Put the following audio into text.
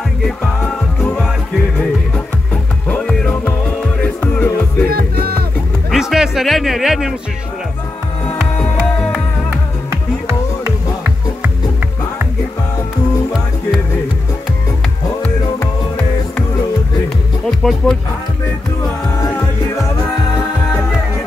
Víc pesa, riadne, riadne musíš hrať. Poď, poď, poď.